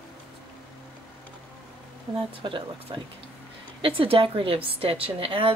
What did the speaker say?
And that's what it looks like. It's a decorative stitch and it